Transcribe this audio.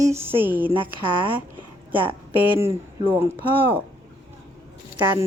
ที่ 4นะคะ จะเป็นหลวงพ่อ กัน